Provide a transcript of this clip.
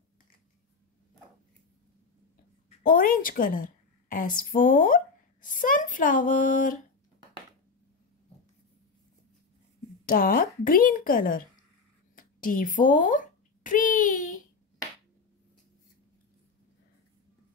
Orange color, S for sunflower. Dark green color, T for tree.